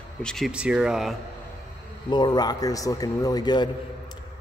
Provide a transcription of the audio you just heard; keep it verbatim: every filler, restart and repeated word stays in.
which keeps your uh, lower rockers looking really good.